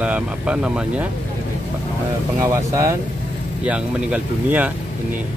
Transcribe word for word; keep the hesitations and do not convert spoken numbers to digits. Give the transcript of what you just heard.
Apa namanya pengawasan yang meninggal dunia ini.